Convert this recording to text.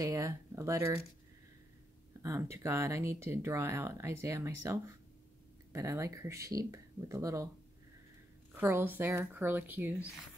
A letter to God. I need to draw out Isaiah myself, but I like her sheep with the little curls there, curlicues.